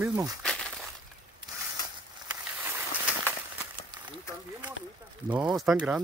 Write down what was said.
Mismo. Sí, están bien bonitas. No, están grandes.